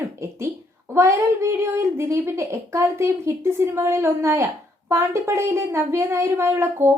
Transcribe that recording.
എത്തി. വൈറൽ വീഡിയോയിൽ ദിലീപിന്റെ എക്കാലത്തെയും ഹിറ്റ് സിനിമകളിൽ ഒന്നായ പാണ്ടിപ്പടയിലെ നവ്യ നായരുമായുള്ള.